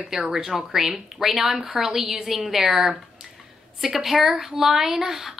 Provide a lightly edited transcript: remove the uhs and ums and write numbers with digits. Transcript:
Their original cream. Right now I'm currently using their Cicapair line.